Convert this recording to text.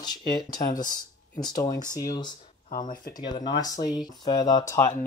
It in terms of installing seals, they fit together nicely. Further tighten.